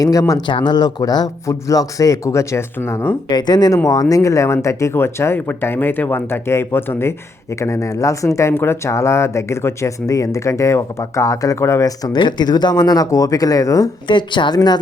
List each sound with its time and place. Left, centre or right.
0.0 s speech: left
0.6 s speech: left
1.5 s speech: left
3.2 s speech: left
3.8 s speech: left
7.6 s speech: left
8.5 s speech: left
11.9 s speech: left
14.2 s speech: left